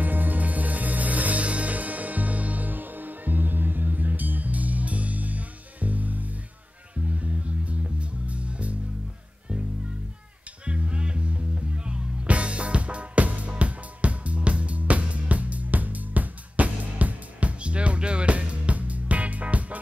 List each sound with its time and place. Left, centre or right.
0.0 s music: right
7.8 s music: right
10.6 s music: right